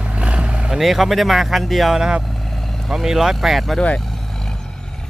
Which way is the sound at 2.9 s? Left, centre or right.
Centre.